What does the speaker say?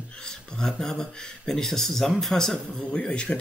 beraten habe. Wenn ich das zusammenfasse, ich könnte